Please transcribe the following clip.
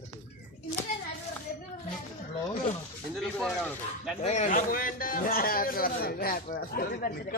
എന്റെ ലുക്ക് നേരാണോ?